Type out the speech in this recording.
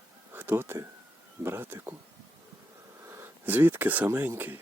Хто ти, братику? Звідки саменький?